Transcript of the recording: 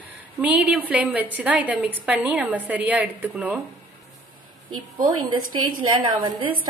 Medium flame வச்சு தான் இதை மிக்ஸ் பண்ணி நம்ம சரியா எடுத்துக்கணும். இப்போ இந்த ஸ்டேஜ்ல நான் வந்து